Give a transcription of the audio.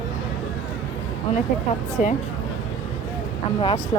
অনেকে খাচ্ছে, আমরা আসলাম।